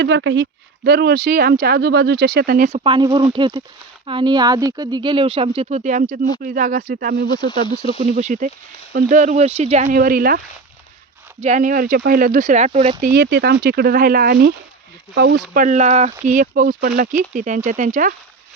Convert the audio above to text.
बरं काही दरवर्षी आमच्या आजूबाजूच्या शेतांनी असं पाणी भरून ठेवते. आणि आधी कधी गेल्या वर्षी आमच्यात होते, आमच्यात मोकळी जागा असली तर आम्ही बसवतात, दुसरं कोणी बसवते. पण दरवर्षी जानेवारीच्या पहिल्या दुसऱ्या आठवड्यात ते येतात आमच्या इकडे राहायला. आणि पाऊस पडला की, एक पाऊस पडला की ते त्यांच्या त्यांच्या.